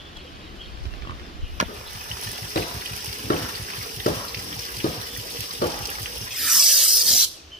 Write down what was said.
(no speech)